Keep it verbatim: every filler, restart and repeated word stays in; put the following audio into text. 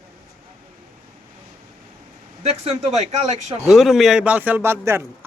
দেখছেন তো ভাই কালেকশন। দূর মিয়া, এই বালসাল বাদ দেন।